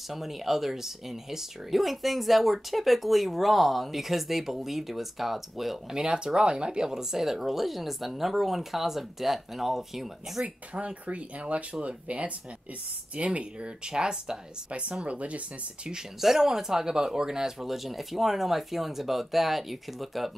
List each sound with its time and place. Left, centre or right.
0.1 s speech: centre
5.9 s speech: right
10.4 s speech: right
14.7 s speech: right
16.2 s speech: centre